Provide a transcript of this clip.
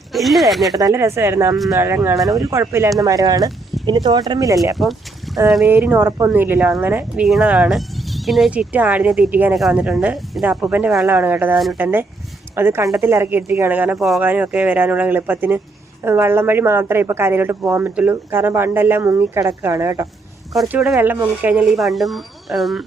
വലുതായിരുന്നു കേട്ടോ, നല്ല രസമായിരുന്നു ആ മരം കാണാൻ. ഒരു കുഴപ്പമില്ലായിരുന്ന മരമാണ്. പിന്നെ തോട്ടറമ്പിലല്ലേ, അപ്പം വേരിന് ഉറപ്പൊന്നുമില്ലല്ലോ, അങ്ങനെ വീണതാണ്. പിന്നെ ചിറ്റ ആടിനെ തീറ്റിക്കാനൊക്കെ വന്നിട്ടുണ്ട്. ഇത് അപ്പൂപ്പന്റെ വെള്ളമാണ് കേട്ടോ, നാനൂട്ടന്റെ. അത് കണ്ടത്തിൽ ഇറക്കിയിട്ടിരിക്കുകയാണ്. കാരണം പോകാനും ഒക്കെ വരാനുള്ള എളുപ്പത്തിന് വള്ളം വഴി മാത്രമേ ഇപ്പോൾ കരയിലോട്ട് പോകാൻ പറ്റുള്ളൂ. കാരണം പണ്ടെല്ലാം മുങ്ങിക്കിടക്കുകയാണ് കേട്ടോ. കുറച്ചുകൂടെ വെള്ളം മുങ്ങിക്കഴിഞ്ഞാൽ ഈ ബണ്ടും.